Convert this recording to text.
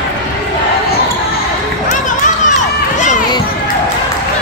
Eso es.